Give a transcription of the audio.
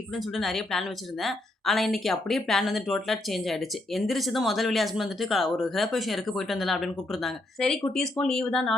இப்படின்னு சொல்லிட்டு நிறைய பிளான் வச்சிருந்தேன். ஆனால் இன்னைக்கு அப்படியே பிளான் வந்து டோட்டலாக சேஞ்ச் ஆயிடுச்சு. எந்திரிச்சதும் முதல் வழியா ஹஸ்பண்ட் வந்துட்டு ஒரு கிரகப்பிரவேசம் இருக்கு, போயிட்டு வந்துடலாம் அப்படின்னு கூப்பிட்டுருந்தாங்க. சரி, குட்டீஸ்க்கும் லீவு தான்.